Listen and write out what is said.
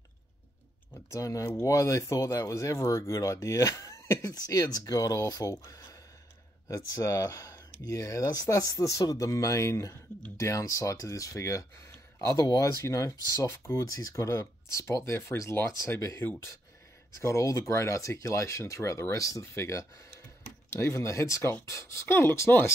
I don't know why they thought that was ever a good idea. It's god awful. That's yeah, that's the sort of the main downside to this figure. Otherwise, you know, soft goods. He's got a spot there for his lightsaber hilt. He's got all the great articulation throughout the rest of the figure. And even the head sculpt kind of looks nice.